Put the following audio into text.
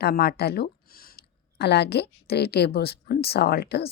టమాటాలు, అలాగే 3 table spoon salt.